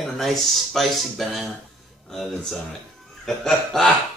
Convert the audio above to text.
A nice spicy banana. That didn't sound right.